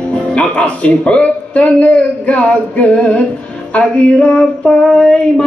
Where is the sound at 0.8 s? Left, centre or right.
Left.